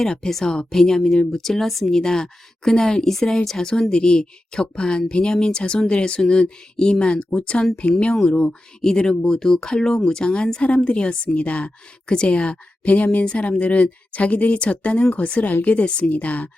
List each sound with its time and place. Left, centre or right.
0.0 s speech: centre
0.3 s speech: centre
2.0 s speech: centre
11.3 s speech: left
12.0 s speech: left